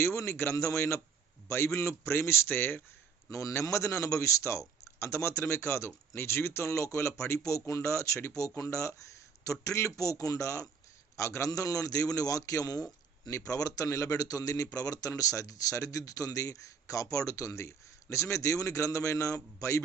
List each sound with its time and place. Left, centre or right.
0.0 s a man's voice: left
3.2 s a man's voice: left